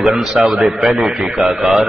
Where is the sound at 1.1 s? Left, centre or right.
Centre.